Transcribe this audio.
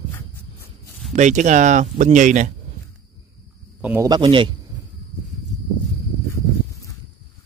Đây chiếc binh nhì nè, phần mộ của bác Binh Nhì.